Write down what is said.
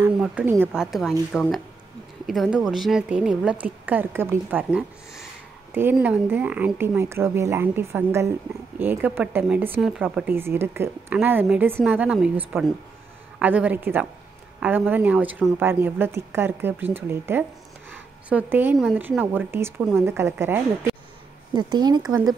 மட்டும் நீங்கள் பார்த்து வாங்கிக்கோங்க. இது வந்து ஒரிஜினல் தேன் எவ்வளோ திக்காக இருக்குது அப்படின்னு பாருங்கள். தேனில் வந்து anti microbial, anti fungal ஏகப்பட்ட மெடிசினல் ப்ராப்பர்ட்டிஸ் இருக்குது. ஆனால் அதை மெடிசனாக தான் நம்ம யூஸ் பண்ணணும், அது வரைக்கும் தான். அதை முதல்ல ஞாபகம் வச்சுக்கோங்க. பாருங்கள் எவ்வளோ திக்காக இருக்குது அப்படின்னு சொல்லிட்டு. ஸோ தேன் வந்துட்டு நான் 1 டீஸ்பூன் வந்து கலக்கிறேன். இந்த தேனுக்கு வந்து